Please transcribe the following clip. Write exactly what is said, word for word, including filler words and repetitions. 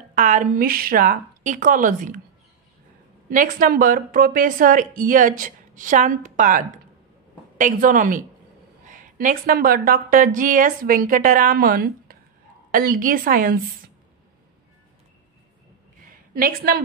R Mishra, ecology. Next number, Professor H Shantapad, taxonomy. Next number, Doctor G S Venkataraman, algae science. Next number.